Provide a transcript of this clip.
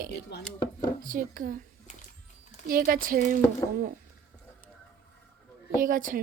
얘도 많이 먹어. 지금 얘가 제일 무거워. 얘가 제일.